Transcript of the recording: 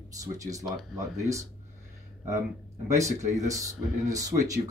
Switches like these. And basically, in this switch you've